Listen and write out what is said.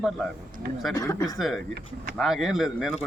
పర్లేదు సరే, వినిపిస్తే నాకేం లేదు. నేను.